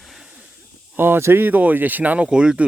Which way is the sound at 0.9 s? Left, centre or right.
Right.